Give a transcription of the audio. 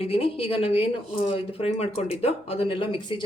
ಇದ್ದೀನಿ. ಈಗ ನಾವೇನು ಇದು ಫ್ರೈ ಮಾಡ್ಕೊಂಡಿದ್ದೋ ಅದನ್ನೆಲ್ಲ ಮಿಕ್ಸಿ.